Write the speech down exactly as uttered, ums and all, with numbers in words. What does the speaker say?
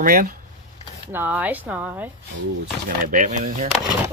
Man. Nice, nice. Oh, it's just gonna have Batman in here.